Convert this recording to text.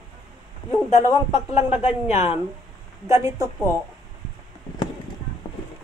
Yung dalawang paklang na ganyan, ganito po.